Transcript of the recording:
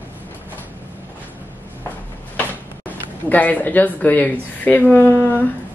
Guys, I just got here with Favor.